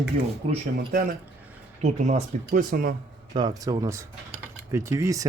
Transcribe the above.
Ділом вкручуємо антени. Тут у нас підписано. Так, це у нас 5,8.